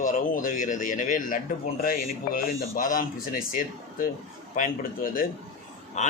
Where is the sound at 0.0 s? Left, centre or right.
Left.